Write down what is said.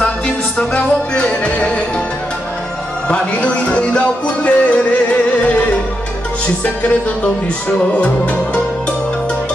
Constantin stă bea o bere, banii lui îi dau putere și se crede un domnișor.